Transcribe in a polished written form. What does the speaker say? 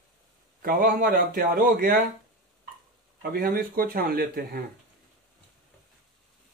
कहवा हमारा अब तैयार हो गया। अभी हम इसको छान लेते हैं।